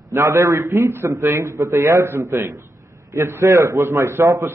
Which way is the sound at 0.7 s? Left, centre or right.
Right.